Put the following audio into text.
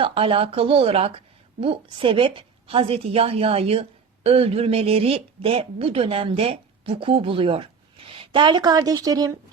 Alakalı olarak bu sebep Hazreti Yahya'yı öldürmeleri de bu dönemde vuku buluyor. Değerli kardeşlerim,